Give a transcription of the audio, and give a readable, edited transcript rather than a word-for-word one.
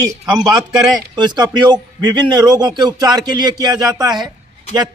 हम बात करें तो इसका प्रयोग विभिन्न रोगों के उपचार के लिए किया जाता है। या।